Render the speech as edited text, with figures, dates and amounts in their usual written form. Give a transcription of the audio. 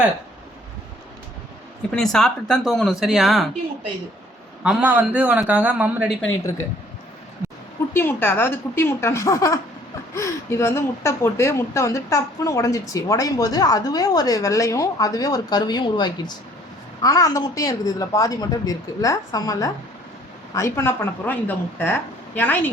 இப்போ நீ சாப்பிட்டுட்டு தான் தூங்கணும், சரியா? குட்டி முட்டை இது. அம்மா வந்து உனக்காக மம் ரெடி பண்ணிட்டு இருக்கு. குட்டி முட்டை, அதாவது குட்டி முட்டைனா இது வந்து முட்டை போட்டு முட்டை வந்து டப்புன்னு உடஞ்சிடுச்சு. உடையும் போது அதுவே ஒரு வெள்ளையும் அதுவே ஒரு கருவையும் உருவாக்கிடுச்சு. ஆனால் அந்த முட்டையும் இருக்குது, இதில் பாதி மட்டும் இப்படி இருக்குது இல்லை செம்மல. இப்போ என்ன பண்ண போகிறோம், இந்த முட்டை ஏன்னா இன்னைக்கு.